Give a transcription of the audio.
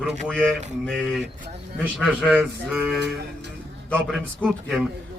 Próbuje, myślę, że z dobrym skutkiem.